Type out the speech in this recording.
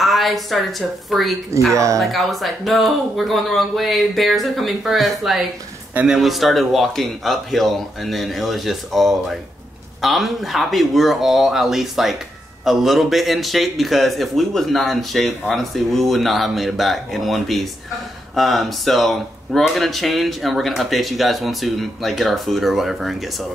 I started to freak out. Like, I was like, no, we're going the wrong way. Bears are coming for us. Like, and then we started walking uphill, and then it was just all like, I'm happy we're all at least like a little bit in shape, because if we was not in shape, honestly, we would not have made it back in one piece. So we're all gonna change, and we're gonna update you guys once we like get our food or whatever and get settled.